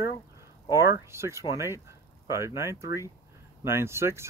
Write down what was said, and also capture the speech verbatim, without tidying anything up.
Or six one eight, five nine three, nine six.